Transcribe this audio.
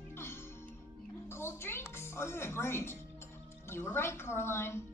Cold drinks? Oh yeah, great. You were right, Coraline.